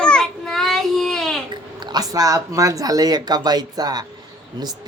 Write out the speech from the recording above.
नाही. असा अपमान झाला एका बाईचा नुसती.